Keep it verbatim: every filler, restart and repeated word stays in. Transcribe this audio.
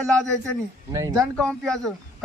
लाजायचं नाही. नाही. दणकावून प्यायचं.